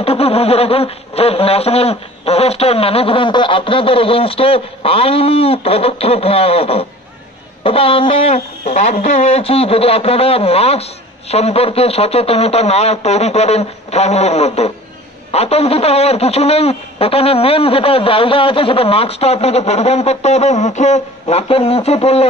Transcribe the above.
এটুকু বুঝে রাখুন যে ন্যাশনাল ডিজাস্টার ম্যানেজমেন্টে আপনাদের এগেনস্টে আইনি পদক্ষেপ নেওয়া হবে। এটা আমরা বাধ্য হয়েছি যদি আপনারা মাস্ক সম্পর্কে সচেতনতা না তৈরি করেন ফ্যামিলির মধ্যে। আতঙ্কিত হওয়ার কিছু নেই। ওখানে মেন যেটা জায়গা আছে সেটা মাস্কটা আপনাকে পরিধান করতে হবে, মুখে নাকের নিচে পড়লে।